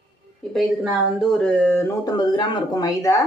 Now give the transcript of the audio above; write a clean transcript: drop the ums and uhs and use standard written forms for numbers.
இப்போ இதுக்கு நான் வந்து ஒரு 150 கிராம் இருக்கும் மைதா.